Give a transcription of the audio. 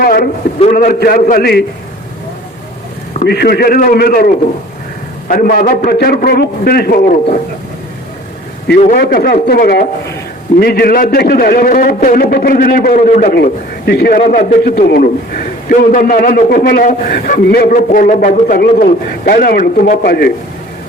2004 साली मी शिवसेनेचा उमेदवार होतो आणि माझा प्रचार प्रमुख दिनेश पवार होता. योगा कसा असतो बघा, मी जिल्हाध्यक्ष झाल्याबरोबर पहिलं पत्र दिनेश पवार देऊन टाकलं की शहराचा अध्यक्ष तो म्हणून. ते म्हणतात, नाना नको मला, मी आपलं कोल्हा माझं चांगलं चाललं. काय नाही म्हणलं, तुम्हाला पाहिजे.